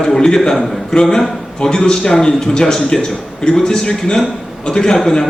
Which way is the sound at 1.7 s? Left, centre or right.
Left.